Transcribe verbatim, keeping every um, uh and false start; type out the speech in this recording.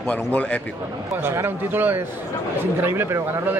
Bueno, un gol épico. Cuando se gana un título es, es increíble, pero ganarlo de